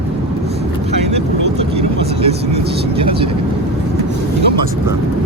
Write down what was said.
파인애플 어떻게 이런 맛을 낼 수 있는지 신기하지? 이건 맛있다.